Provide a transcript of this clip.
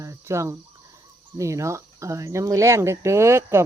ช่วงนี้เนาะ ยามมื้อแลงดึกๆ ก็